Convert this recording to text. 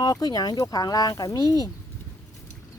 คือหยังอยู่ข้างล่างก็มี